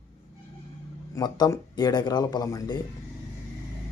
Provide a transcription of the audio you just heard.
మొత్తం 7 ఎకరాల పొలం అండి.